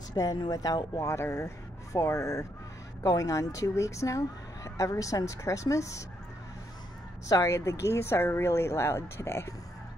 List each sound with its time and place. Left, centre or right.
0.1 s speech: left
1.0 s speech: left
3.0 s speech: left
7.4 s speech: left